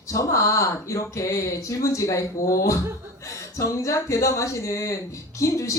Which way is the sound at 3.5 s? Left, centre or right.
Left.